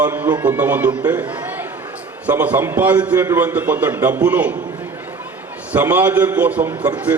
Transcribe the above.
వాళ్ళు కొంతమంది ఉంటే తమ సంపాదించినటువంటి కొంత డబ్బును సమాజం కోసం ఖర్చు.